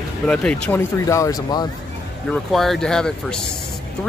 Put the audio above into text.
But I paid $23 a month. You're required to have it for 3